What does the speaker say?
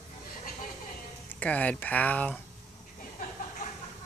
Good pal.